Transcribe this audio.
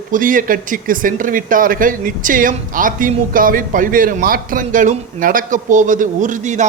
புதிய கட்சிக்கு சென்று விட்டார்கள். நிச்சயம் அதிமுகவில் பல்வேறு மாற்றங்களும் நடக்கப் போவது உறுதிதான்.